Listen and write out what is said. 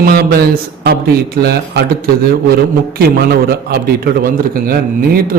Bus அப்டேட்டில் அடுத்தது ஒரு முக்கியமான ஒரு அப்டேட்டோட வந்திருக்குங்க. நேற்று.